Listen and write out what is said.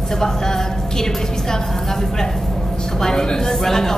Sebab KWSP sekarang mengambil berat kepada kesihatan.